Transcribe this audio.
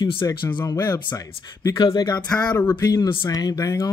sections on websites because they got tired of repeating the same dang